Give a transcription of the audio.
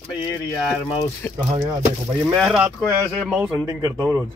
ये यार माउस कहाँ गया? देखो भाई, मैं रात को ऐसे माउस हंटिंग करता हूँ रोज।